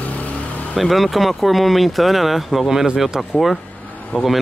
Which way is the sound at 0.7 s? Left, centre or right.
Centre.